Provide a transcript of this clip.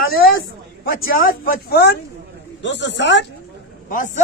40, 50, 55, 260, 65.